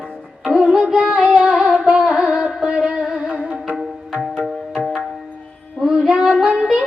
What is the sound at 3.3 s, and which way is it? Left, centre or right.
Music, right.